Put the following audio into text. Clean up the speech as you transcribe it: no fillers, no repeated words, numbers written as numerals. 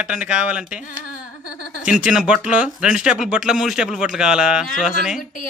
కట్టండి కావాలంటే. చిన్న చిన్న బొట్టలు, 2 స్టెప్పులు బొట్టలు, 3 స్టెప్పులు బొట్టలు కావాలా సుహాసిని?